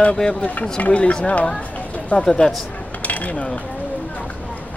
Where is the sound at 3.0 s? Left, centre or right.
Left.